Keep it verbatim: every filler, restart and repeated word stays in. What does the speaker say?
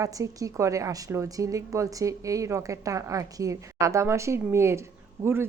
কাছে কি করে আসলো? ঝিলিক বলছে, এই রকেটটা আখির দাদামাসির মেয়ের। গুরু।